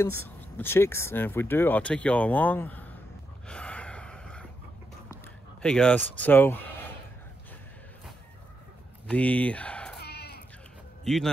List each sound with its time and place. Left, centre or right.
0.0 s speech: centre
3.4 s gasp: centre
5.6 s speech: centre
9.0 s speech: centre
9.9 s goat: left
11.1 s speech: centre